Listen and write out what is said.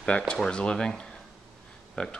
Back towards the living, back.